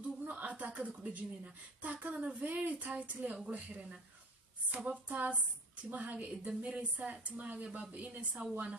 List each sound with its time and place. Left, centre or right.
0.2 s speech: right